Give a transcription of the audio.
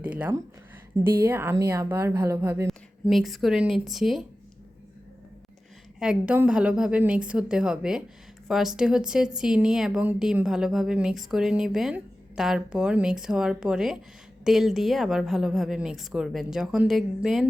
দিলাম। দিয়ে আমি আবার ভালোভাবে মিক্স করে নিচ্ছি। একদম ভালোভাবে মিক্স হতে হবে। ফার্স্টে হচ্ছে চিনি এবং ডিম ভালোভাবে মিক্স করে নেবেন। তারপর মিক্স হওয়ার পরে তেল দিয়ে আবার ভালোভাবে মিক্স করবেন। যখন দেখবেন